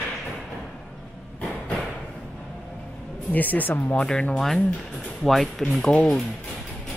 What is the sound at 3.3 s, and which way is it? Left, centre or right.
Speech, left.